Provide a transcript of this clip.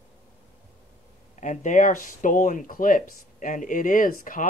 And they are stolen clips, and it is